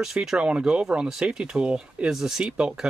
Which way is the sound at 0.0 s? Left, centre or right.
Centre.